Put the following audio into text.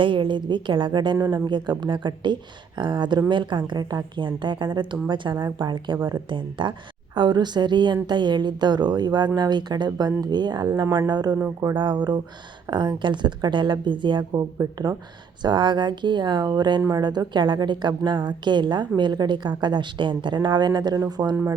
ಹೇಳಿದ್ವಿ, ಕೆಳಗಡೆನೂ ನಮಗೆ ಕಬ್ಬಣ ಕಟ್ಟಿ ಅದ್ರ ಮೇಲೆ ಕಾಂಕ್ರೀಟ್ ಹಾಕಿ ಅಂತ, ಯಾಕಂದರೆ ತುಂಬ ಚೆನ್ನಾಗಿ ಬಾಳಿಕೆ ಬರುತ್ತೆ ಅಂತ. ಅವರು ಸರಿ ಅಂತ ಹೇಳಿದ್ದವರು. ಇವಾಗ ನಾವು ಈ ಕಡೆ ಬಂದ್ವಿ, ಅಲ್ಲಿ ನಮ್ಮ ಅಣ್ಣವರು ಕೂಡ ಅವರು ಕೆಲಸದ ಕಡೆ ಎಲ್ಲ ಬ್ಯುಸಿಯಾಗಿ ಹೋಗ್ಬಿಟ್ರು. ಸೊ ಹಾಗಾಗಿ ಅವ್ರೇನು ಮಾಡೋದು, ಕೆಳಗಡೆ ಕಬ್ಬಣ ಹಾಕೇ ಇಲ್ಲ, ಮೇಲ್ಗಡೆಗೆ ಹಾಕೋದು ಅಷ್ಟೇ ಅಂತಾರೆ. ನಾವೇನಾದ್ರೂ ಫೋನ್.